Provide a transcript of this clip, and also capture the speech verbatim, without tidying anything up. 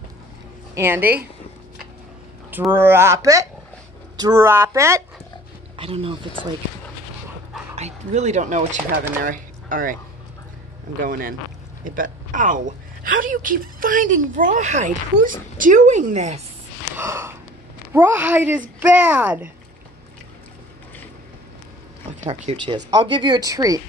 Andy, drop it. Drop it. I don't know if it's like, I really don't know what you have in there. All right, I'm going in. I bet, oh, how do you keep finding rawhide? Who's doing this? Rawhide is bad. Look at how cute she is. I'll give you a treat.